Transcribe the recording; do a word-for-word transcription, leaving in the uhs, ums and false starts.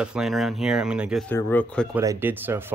Laying around here. I'm gonna go through real quick what I did so far.